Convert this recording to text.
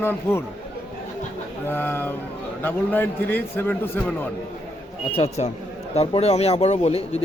149937271। আচ্ছা আচ্ছা, তারপরে আমি আবারও বলি, যদি।